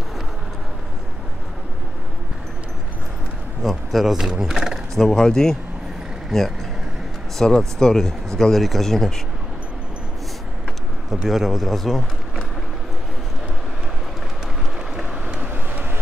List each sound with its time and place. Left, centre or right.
3.6 s speech: centre
11.2 s speech: centre
15.5 s vehicle: right